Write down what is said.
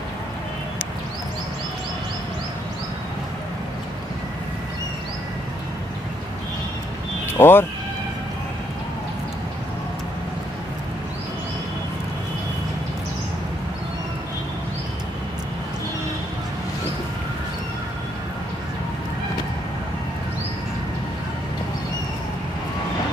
और?